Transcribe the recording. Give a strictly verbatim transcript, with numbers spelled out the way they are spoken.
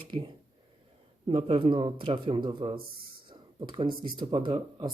Na pewno trafią do Was pod koniec listopada, a